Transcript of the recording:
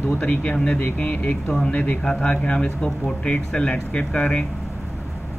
दो तरीके हमने देखे। एक तो हमने देखा था कि हम इसको पोर्ट्रेट से लैंडस्केप करें।